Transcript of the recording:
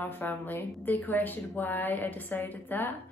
Our family, they questioned why I decided that.